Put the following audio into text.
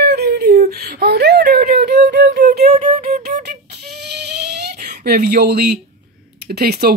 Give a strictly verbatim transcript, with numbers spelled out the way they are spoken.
Ravioli. It tastes so